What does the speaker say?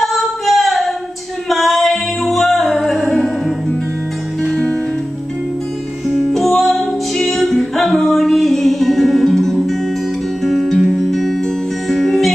Welcome to my world. Won't you come on in?